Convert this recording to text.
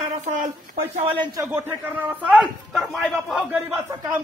असाल, पैशावाल्यांच्या गोठे करणार असाल तर मायबाप हो, गरीबाचं काम.